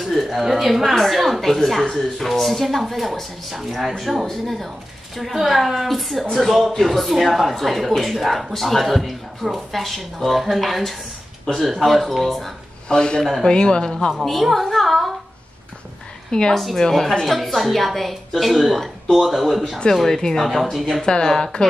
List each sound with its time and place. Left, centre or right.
0.0 s speech: centre
12.8 s a man's voice: left
13.2 s speech: centre
13.5 s speech: left
14.4 s a woman's voice: centre
16.3 s a woman's voice: centre
16.5 s speech: centre
19.9 s speech: centre